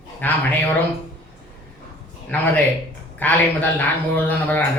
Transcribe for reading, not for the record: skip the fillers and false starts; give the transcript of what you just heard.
நாம் அனைவரும் நமது காலை முதல் நாள் முழுவதும் நமது.